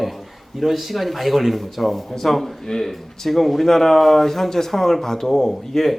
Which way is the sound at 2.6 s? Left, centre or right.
Centre.